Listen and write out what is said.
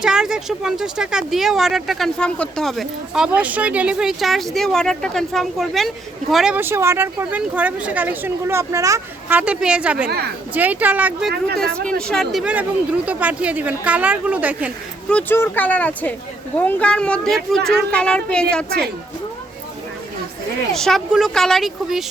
Charge 150 টাকা দিয়ে অর্ডারটা কনফার্ম করতে হবে। অবশ্যই ডেলিভারি চার্জ দিয়ে অর্ডারটা কনফার্ম করবেন। ঘরে বসে অর্ডার করবেন, ঘরে বসে কালেকশনগুলো আপনারা হাতে পেয়ে যাবেন। যেইটা লাগবে দ্রুত স্ক্রিনশট দিবেন এবং দ্রুত পাঠিয়ে দিবেন। কালারগুলো দেখেন, প্রচুর কালার আছে। গঙ্গার মধ্যে প্রচুর কালার পেয়ে যাচ্ছেন। সবগুলো কালারই খুবই।